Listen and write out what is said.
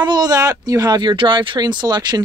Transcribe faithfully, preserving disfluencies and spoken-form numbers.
Down below that, you have your drivetrain selection.